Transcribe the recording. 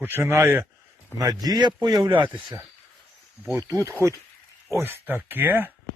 Починає надія появлятися, бо тут хоч ось таке.